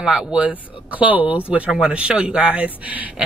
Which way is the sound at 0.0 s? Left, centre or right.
Centre.